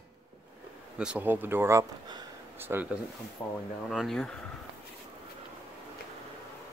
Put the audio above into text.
This will hold the door up so that it doesn't come falling down on you.